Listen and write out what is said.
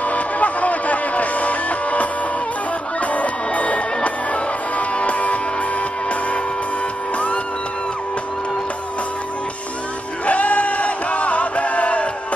¿Qué pasa con esta gente?